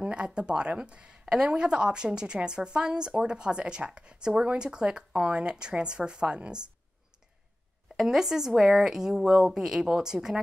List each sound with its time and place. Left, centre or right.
0.0 s speech: right
7.9 s speech: centre